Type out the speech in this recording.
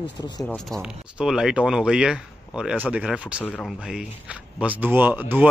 इस तरफ से रास्ता। दोस्तों लाइट ऑन हो गई है और ऐसा दिख रहा है फुटसल ग्राउंड भाई, बस धुआं धुआं।